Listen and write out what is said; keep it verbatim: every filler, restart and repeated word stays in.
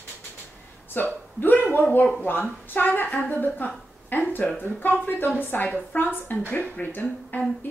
So, during World War One, China entered the, entered the conflict on the side of France and Great Britain and